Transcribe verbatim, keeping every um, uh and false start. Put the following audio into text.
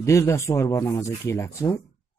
दीर्घ स्वर वर्णमा चाहिँ के लाग्छ?